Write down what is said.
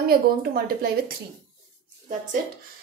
You're going to multiply with 3. That's it.